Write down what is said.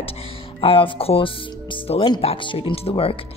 I, of course, still went back straight into the work.